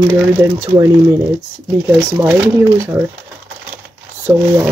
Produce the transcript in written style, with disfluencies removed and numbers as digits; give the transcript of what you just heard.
Longer than 20 minutes because my videos are so long.